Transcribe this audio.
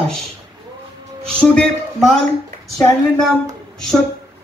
সুদেব মাল, চ্যানেলের নাম।